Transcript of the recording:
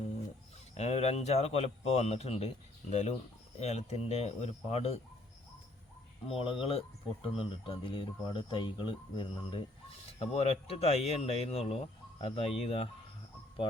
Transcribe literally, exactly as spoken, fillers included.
അങ്ങനെ ഒരു അഞ്ചാറ് കൊലപ്പോൾ വന്നിട്ടുണ്ട്. എന്തായാലും ഏലത്തിന്റെ ഒരുപാട് മുളകൾ പൊട്ടുന്നുണ്ട് കേട്ടോ. അതിൽ ഒരുപാട് തൈകൾ വരുന്നുണ്ട്. അപ്പോൾ ഒരൊറ്റ തൈ ഉണ്ടായിരുന്നുള്ളൂ. ആ തൈ ഇതാ.